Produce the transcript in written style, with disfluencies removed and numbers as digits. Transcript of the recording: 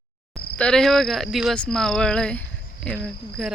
तर हे बघा, दिवस मावळलाय. हे बघा.